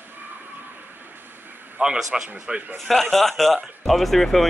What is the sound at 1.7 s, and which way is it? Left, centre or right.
Speech, centre.